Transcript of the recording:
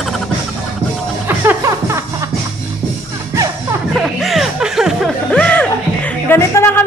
Ganito lang kami.